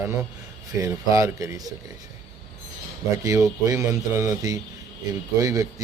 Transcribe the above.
ફેરફાર કરી શકે છે. બાકી એવો કોઈ મંત્ર નથી, એવી કોઈ વ્યક્તિ.